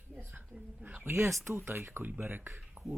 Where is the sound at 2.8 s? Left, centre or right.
Right.